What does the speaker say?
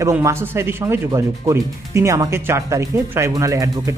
এবং মাসুদ সাইদির সঙ্গে যোগাযোগ করি। তিনি আমাকে 4 তারিখে ট্রাইব্যুনালে অ্যাডভোকেট